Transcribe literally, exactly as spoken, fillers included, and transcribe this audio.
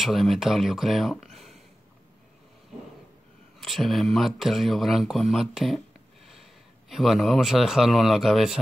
De metal, yo creo. Se ve en mate, Río Branco en mate. Y bueno, vamos a dejarlo en la cabeza.